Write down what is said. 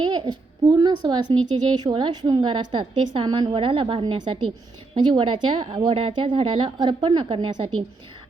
पूर्ण सुवासिनीचे जे 16 शृंगार असतात ते सामान वडाला बांधण्यासाठी, म्हणजे वडाच्या झाडाला अर्पण करण्यासाठी.